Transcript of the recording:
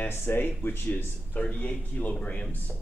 Mass A, which is 38 kilograms.